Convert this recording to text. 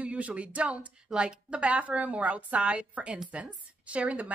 usually don't, like the bathroom or outside, for instance. Sharing the